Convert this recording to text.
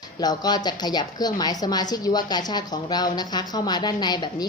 เราก็จะขยับเครื่องหมายสมาชิกยุวกาชาดของเรานะคะ เข้ามาด้านในแบบนี้